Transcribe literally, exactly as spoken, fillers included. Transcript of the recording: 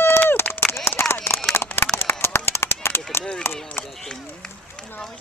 Good job. Got the merry-go-round out there. No.